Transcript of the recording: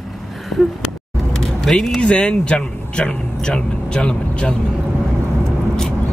Ladies and gentlemen, gentlemen, gentlemen, gentlemen, gentlemen.